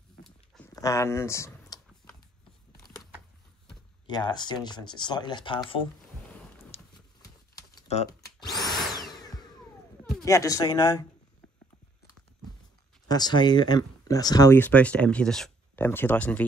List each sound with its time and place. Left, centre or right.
0.7 s a sound: centre
4.1 s speech: centre
6.7 s horse: centre
7.7 s typing: centre
10.1 s speech: centre
13.1 s speech: centre